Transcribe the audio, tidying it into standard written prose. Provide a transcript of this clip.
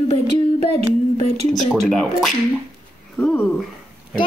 Squirt it out. Ooh.